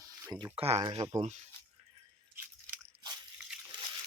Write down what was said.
เห็ดยูก้านะครับผม